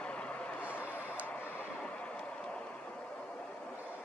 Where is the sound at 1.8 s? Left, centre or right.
Left.